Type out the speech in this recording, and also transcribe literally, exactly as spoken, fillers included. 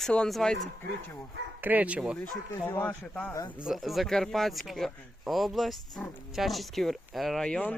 Село називається? Кричево. Кричево. То ваше, так. З- Закарпатська область, Тячівський район.